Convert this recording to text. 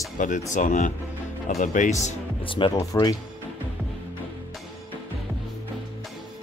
But it's on a other base. It's metal free.